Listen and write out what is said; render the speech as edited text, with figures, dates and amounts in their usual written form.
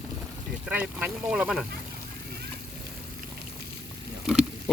Trei manh mô là măn.